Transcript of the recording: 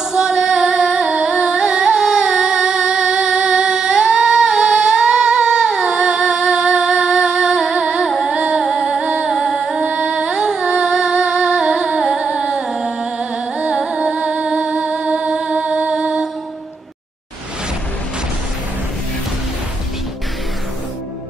الصلاة.